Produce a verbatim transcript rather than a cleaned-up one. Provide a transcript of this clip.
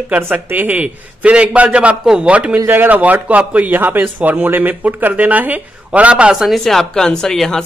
कर सकते हैं। फिर एक बार जब आपको वॉट मिल जाएगा तो वॉट को आपको यहाँ पे इस फॉर्मूले में पुट कर देना है और आप आसानी से आपका आंसर यहाँ।